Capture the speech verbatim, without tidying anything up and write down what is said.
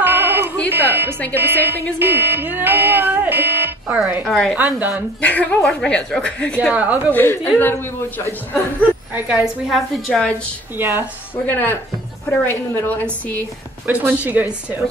He thought was thinking the same thing as me. You know what? All right. All right. I'm done. I'm gonna wash my hands real quick. Yeah, I'll go with you. And then we will judge them. All right, guys, we have the judge. Yes. We're gonna put her right in the middle and see which, which one she goes to.